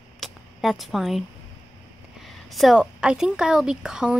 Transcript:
That's fine. So, I think I'll be calling.